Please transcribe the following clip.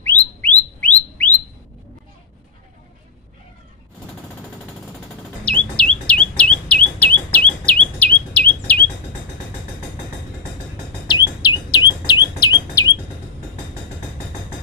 (no speech)